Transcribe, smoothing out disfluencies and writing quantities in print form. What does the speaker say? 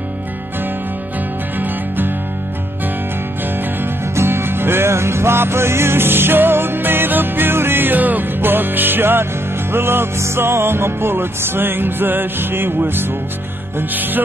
And Papa, you showed me the beauty of buckshot, the love song a bullet sings as she whistles, and